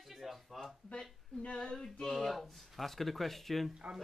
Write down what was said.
The offer. But no deal. Ask her the question.